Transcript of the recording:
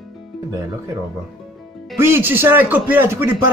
Che bello, che roba. Qui ci sarà il copyright, quindi.